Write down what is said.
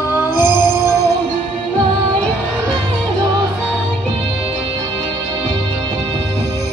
仰ぐは夢の先。